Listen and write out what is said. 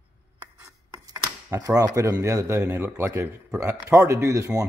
I trial fit them the other day and they looked like it's hard to do this one.